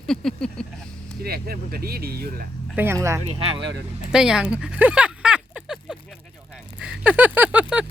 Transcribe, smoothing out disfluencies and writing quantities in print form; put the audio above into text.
ที่แรกเพื่อนเพิ่นก็ดีดีอยู่นั่นล่ะ เป็นหยังล่ะ เดี๋ยวนี้ห้างแล้วเดี๋ยวนี้ เป็นหยัง เพื่อนเขาเจ้าห้าง